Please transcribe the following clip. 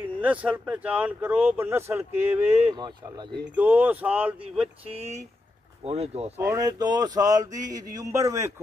نسل پہچان کرو، نسل کے وے۔ ماشاءاللہ جی۔ 2 سال دی وچھی۔ 1.75 سال۔ 1.75 سال دی، ایہدی عمر ویکھو۔